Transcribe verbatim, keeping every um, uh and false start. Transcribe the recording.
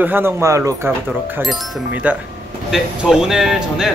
한옥마을로 가보도록 하겠습니다. 네, 저 오늘 저는.